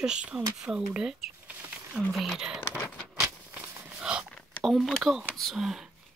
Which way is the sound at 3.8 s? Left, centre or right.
Centre.